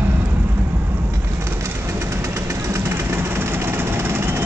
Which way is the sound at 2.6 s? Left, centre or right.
Right.